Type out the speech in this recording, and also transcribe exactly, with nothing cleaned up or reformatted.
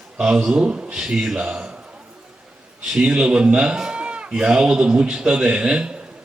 ಅದು ಶೀಲ. ಶೀಲವನ್ನ ಯಾವುದು ಮುಚ್ಚುತ್ತದೆ.